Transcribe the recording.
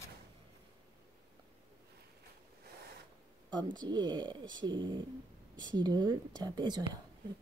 엄지의 실을 자 빼줘요.